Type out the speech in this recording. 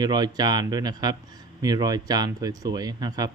รอยจานด้วยนะครับ มีรอยจานสวยๆนะครับ